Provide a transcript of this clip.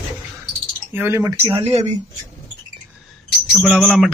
ये वाली मटकी खाली है अभी, ये बड़ा वाला मटका।